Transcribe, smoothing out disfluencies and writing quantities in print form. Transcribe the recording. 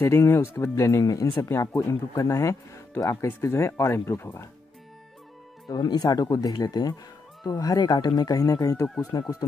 Shading में, उसके बाद ब्लेंडिंग में, इन सब में आपको इम्प्रूव करना है तो आपका स्किल जो है और इम्प्रूव होगा। तो हम इस आर्टो को देख लेते हैं। तो हर एक आर्ट में कहीं ना कहीं तो कुछ ना कुछ तो।